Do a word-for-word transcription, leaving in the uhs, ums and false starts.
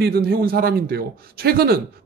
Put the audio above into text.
일이든 해온 사람인데요. 최근은